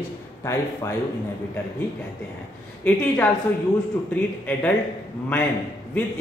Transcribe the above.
Type 5 inhibitor भी कहते हैं। It is also used to treat adult man with